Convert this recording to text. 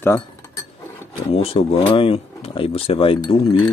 Tá? Tomou seu banho, aí você vai dormir.